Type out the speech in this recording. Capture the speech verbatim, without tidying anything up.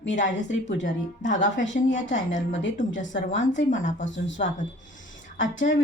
मी राजश्री पुजारी, धागा फॅशन या चॅनलमध्ये तुमच्या सर्वांचे मनापासून स्वागत. आजच्या.